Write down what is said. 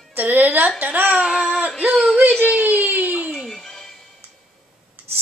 Da da da da da! Luigi!